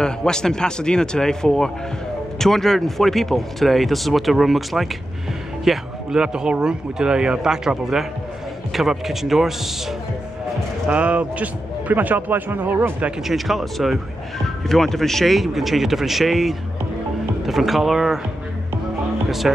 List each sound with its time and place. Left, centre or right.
0.0 s a man's voice: centre
10.9 s a man's voice: centre
13.3 s speech: centre
19.2 s music: centre